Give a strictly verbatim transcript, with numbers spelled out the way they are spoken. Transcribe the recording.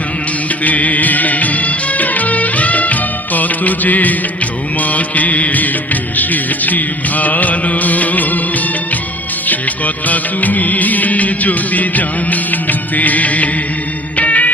জানতে। কত যে তোমাকে বেসেছি ভালো, সে কথা তুমি যদি জানতে।